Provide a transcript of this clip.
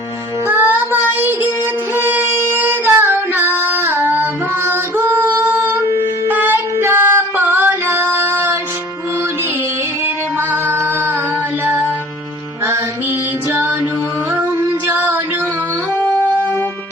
আমায় গেঁথে দাও না মাগো একটা পলাশ ফুলের মালা, আমি জনম জনম।